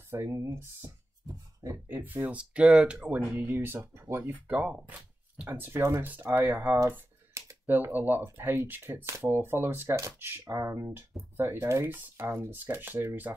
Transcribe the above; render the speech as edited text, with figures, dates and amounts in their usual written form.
Things. It feels good when you use up what you've got. And to be honest, I have built a lot of page kits for Follow Sketch and 30 Days and the sketch series.